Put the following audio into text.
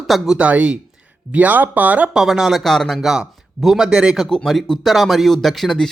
తగ్గుతాయి. వ్యాపార పవనాల కారణంగా భూమధ్య రేఖకు మరియు ఉత్తర మరియు దక్షిణ దిశ.